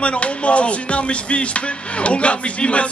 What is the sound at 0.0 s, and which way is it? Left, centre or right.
Music, left.